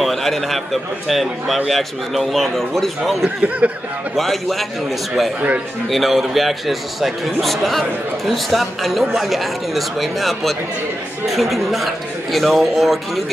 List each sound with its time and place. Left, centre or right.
0.0 s a man's voice: centre
3.4 s a sound: right
4.2 s speech: centre
5.9 s speech: centre